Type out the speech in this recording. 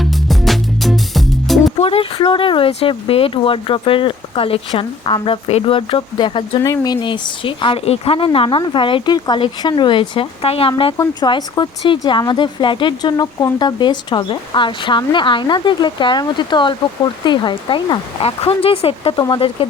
উপরের ফ্লোরে রয়েছে বেড ওয়ার্ড্রপের কালেকশন। আমরা বেড ওয়ার্ড্রপ দেখার জন্যই মেন এসেছি। আর এখানে নানান ভ্যারাইটির কালেকশন রয়েছে, তাই আমরা এখন চয়েস করছি যে আমাদের ফ্ল্যাটের জন্য কোনটা বেস্ট হবে। আর সামনে আয়না দেখলে কেরামতি তো অল্প করতেই হয়, তাই না? এখন যে সেটটা তোমাদেরকে